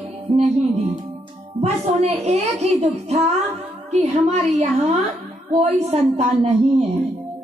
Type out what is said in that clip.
नहीं दी। बस उन्हें एक ही दुख था कि हमारे यहाँ कोई संतान नहीं है।